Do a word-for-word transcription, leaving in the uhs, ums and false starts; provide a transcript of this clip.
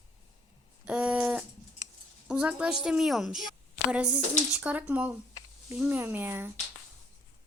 Ee, uzaklaştım iyi olmuş. Parazitini çıkarak mı oğlum? Bilmiyorum ya.